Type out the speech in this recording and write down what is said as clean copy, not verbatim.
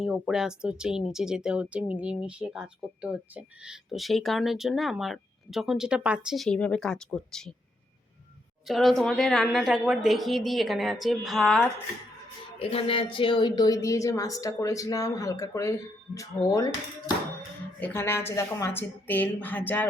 ওপরে আসতে হচ্ছে, এই নিচে যেতে হচ্ছে, মিলিয়ে মিশিয়ে কাজ করতে হচ্ছে। তো সেই কারণের জন্য আমার যখন যেটা পাচ্ছি সেইভাবে কাজ করছি। চলো তোমাদের রান্নাটা একবার দেখিয়ে দিই। এখানে আছে ভাত, এখানে আছে ওই দই দিয়ে যে মাছটা করেছিলাম হালকা করে ঝোল, এখানে আছে দেখো মাছের তেল ভাজা।